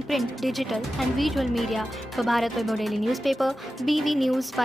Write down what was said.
Print, digital and visual media for Bharat Vaibhav Daily Newspaper, BV News.